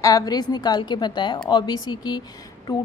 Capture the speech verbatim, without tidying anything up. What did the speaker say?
Average निकाल के बताया। O B C की टू।